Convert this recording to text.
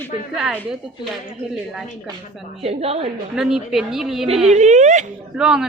เป็นคืออายเด้อตะกี้อายก็เฮ็ดเล่นหลายคือกันซั่นแม่ เสียงท้องเห็นบ่ แล้วนี่เป็นอีหลีแม่ เป็นอีหลี ร้อง